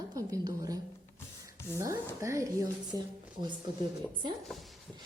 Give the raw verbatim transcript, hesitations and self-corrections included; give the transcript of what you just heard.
Помідори на тарілці. Ось подивіться.